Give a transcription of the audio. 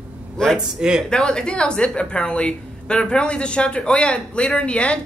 That's it. I think that was it, apparently. But apparently this chapter... Oh yeah, later in the end,